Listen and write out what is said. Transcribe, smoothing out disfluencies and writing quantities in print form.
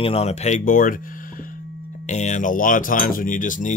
On a pegboard, and a lot of times when you just need